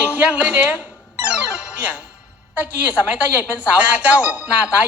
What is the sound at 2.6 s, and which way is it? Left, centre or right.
Speech, right.